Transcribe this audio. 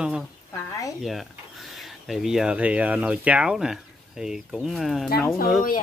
Phải. Dạ. Thì bây giờ thì nồi cháo nè thì cũng nấu nước.